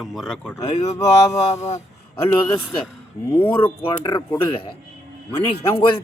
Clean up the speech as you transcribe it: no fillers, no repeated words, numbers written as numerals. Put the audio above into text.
ಮುರ್ರ ಕೊಟ್ರು. ಅಯ್ಯೋ ಬಾ ಬಾ ಬಾ, ಅಲ್ಲಿ ಹೋದಸ್ತ 3 ಕ್ವಾರ್ಟರ್ ಕುಡ್ದೆ ಮನೆಗೆ ಹೆಂಗೆ ಹೋದ?